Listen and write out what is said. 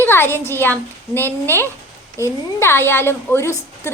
കാര്യം ചെയ്യാം, നിന്നെ എന്തായാലും ഒരു സ്ത്രീ.